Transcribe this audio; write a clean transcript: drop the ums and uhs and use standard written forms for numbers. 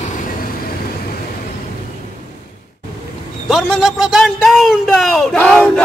Dharmendra Pradhan down down.